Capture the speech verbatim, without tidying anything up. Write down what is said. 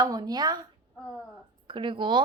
다이아몬이야? 어. 그리고.